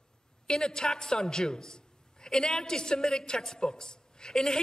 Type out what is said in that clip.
In attacks on Jews, in anti-Semitic textbooks, in